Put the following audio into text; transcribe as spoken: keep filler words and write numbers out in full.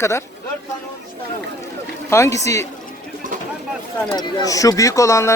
Kadar? Hangisi? Şu büyük olanlar.